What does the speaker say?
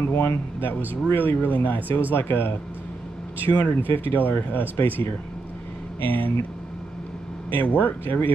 One that was really, really nice. It was like a $250 space heater, and it worked.